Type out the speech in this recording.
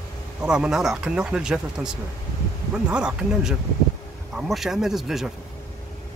راه من نهار عقلنا وحنا الجفاف تنسمع، من نهار عقلنا الجفاف، عمر شي عام ما داز بلا جفاف.